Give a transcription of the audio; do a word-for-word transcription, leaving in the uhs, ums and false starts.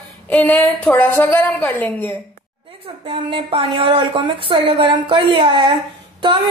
इन्हें थोड़ा सा गर्म कर लेंगे। देख सकते हैं हमने पानी और ऑयल को मिक्स करके गर्म कर लिया है। तो हम।